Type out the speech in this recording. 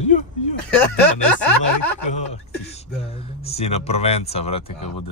Danas, majko. Sina prvenca, brate, kad bude.